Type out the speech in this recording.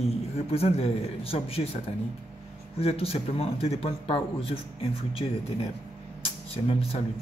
Représentent les objets sataniques, vous êtes tout simplement en train de prendre part aux œuvres infructueuses des ténèbres. C'est même ça le